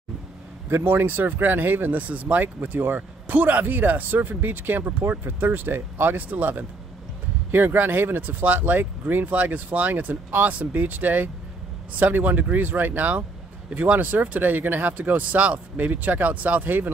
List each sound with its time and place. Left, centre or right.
0.7 s speech: right